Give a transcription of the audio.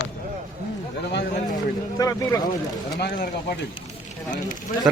चला दूर. पाटील.